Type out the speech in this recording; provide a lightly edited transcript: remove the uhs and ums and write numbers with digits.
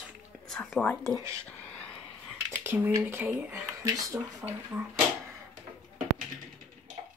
Satellite dish to communicate and stuff, I don't know.